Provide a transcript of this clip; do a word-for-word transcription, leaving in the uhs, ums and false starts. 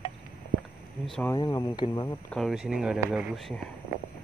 Ini soalnya nggak mungkin banget kalau di sini nggak ada gabusnya.